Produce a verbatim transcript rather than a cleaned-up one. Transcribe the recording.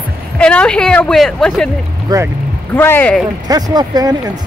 And I'm here with, what's your name? Greg. Greg. From Tesla Fan.